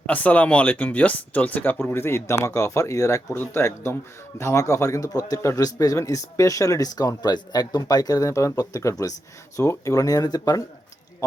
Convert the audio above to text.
আসসালামু আলাইকুম ভিউয়ার্স, চলছে কাপড় বিডিতে ঈদ ধামাকা অফার। ঈদের আগ পর্যন্ত একদম ধামাকা অফার, কিন্তু প্রত্যেকটা ড্রেস পেয়ে যাবেন specially discount price, একদম পাইকারি দামে পাবেন প্রত্যেকটা ড্রেস। সো এগুলো নিয়ে নিতে পারেন।